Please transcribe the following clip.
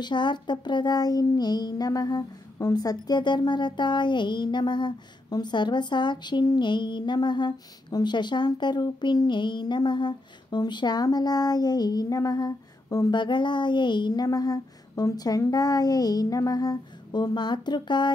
ಪುರುಷಾರ್ಥಪ್ರದಾಯಿನ್ಯೈ ನಮಃ. ಓಂ ಸತ್ಯಧರ್ಮರತಾಯೈ ನಮಃ. ಓಂ ಸರ್ವಸಾಕ್ಷಿಣ್ಯೈ ನಮಃ. ಓಂ ಶಶಾಂಕರೂಪಿಣ್ಯೈ ನಮಃ. ಓಂ ಶ್ಯಾಮಲಾಯೈ ನಮಃ. ಓಂ ಬಗಳಾಯೈ ನಮಃ. ಓಂ ಚಂಡಾಯೈ ನಮಃ. ಓಂ ಮಾತೃಕಾಯ.